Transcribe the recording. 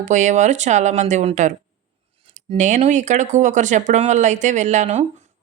పోయేవారు చాలామంది ఉంటారు. నేను ఇక్కడకు ఒకరు చెప్పడం వల్ల అయితే వెళ్ళాను.